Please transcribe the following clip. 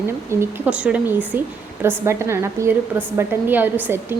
എനിക്ക് കുറച്ചുകൂടെ easy press ബട്ടണാണ്. അപ്പോൾ ഈ ഒരു പ്രസ് ബട്ടന്റെ ആ ഒരു സെറ്റിംഗ്.